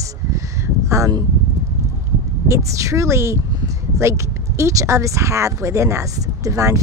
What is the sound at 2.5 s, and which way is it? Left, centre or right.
Speech, right.